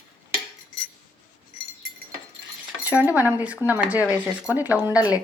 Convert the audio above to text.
చూడండి, మనం తీసుకున్న మజ్జిగ వేసేసుకొని ఇట్లా ఉండలు.